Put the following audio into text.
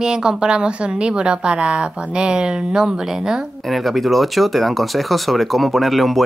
Bien, compramos un libro para poner nombre, ¿no? En el capítulo 8 te dan consejos sobre cómo ponerle un buen